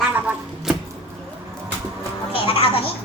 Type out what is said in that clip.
ล่างลงบน โอเค แล้วก็เอาตัวนี้